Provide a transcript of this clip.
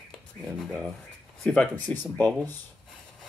And see if I can see some bubbles.